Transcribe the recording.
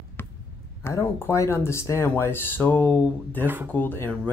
I don't quite understand why it's so difficult and